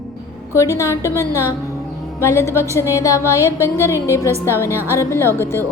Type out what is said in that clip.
കൊടിനാട്ടുമെന്ന വലതുപക്ഷ നേതാവായ ബെങ്കറിന്റെ പ്രസ്താവന അറബ് ലോകത്ത്